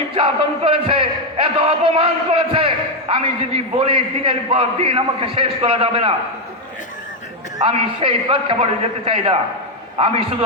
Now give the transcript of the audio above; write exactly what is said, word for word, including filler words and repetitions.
নির্যাতন করেছে, এত অপমান করেছে, আমি যদি বলি দিনের পর দিন আমাকে শেষ করা যাবে না। আমি সেই প্রেক্ষাপটে যেতে চাই না। আমি শুধু।